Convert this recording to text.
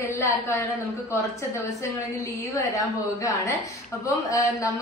എല്ലാവർക്കും അറിയാം, നമുക്ക് കുറച്ച് ദിവസങ്ങളിൽ ലീവ് വരാൻ പോവുകയാണ്. അപ്പം.